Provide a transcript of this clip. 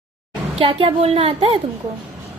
क्या क्या बोलना आता है तुमको?